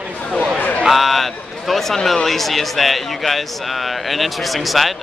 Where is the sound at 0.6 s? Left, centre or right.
Left.